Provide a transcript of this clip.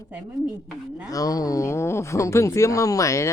งสัยไม่มีหินนะ โอ้โหเพิ่งซื้อมาใหม่นะ